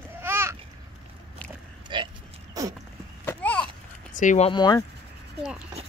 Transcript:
So you want more? Yeah.